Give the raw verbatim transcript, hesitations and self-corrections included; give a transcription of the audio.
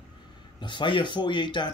Na faia foi e i tatou.